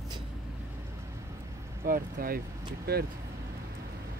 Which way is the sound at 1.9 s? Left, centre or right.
Right.